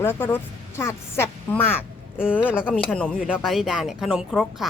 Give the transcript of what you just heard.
แล้วก็รสชาติแซ่บมาก เออ แล้วก็มีขนมอยู่แล้วปาริดาเนี่ยขนมครกค่ะ